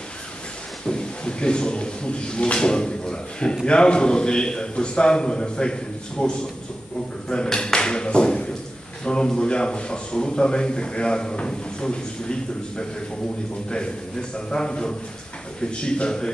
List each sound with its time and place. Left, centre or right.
0.8 s a man's voice: left
7.5 s a man's voice: centre
14.3 s a man's voice: left